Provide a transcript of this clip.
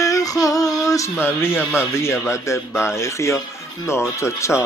Lejos. Maria, Maria, va de Bajío, no.